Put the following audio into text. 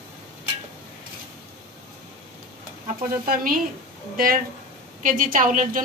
আপাতত আমি 1.5 কেজি চাউলের জন্য।